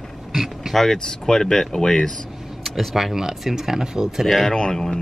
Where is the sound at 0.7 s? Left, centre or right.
Centre.